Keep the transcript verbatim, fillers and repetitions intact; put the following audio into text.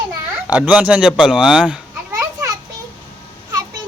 Advance అని చెప్పాలి మా. Advance happy happy.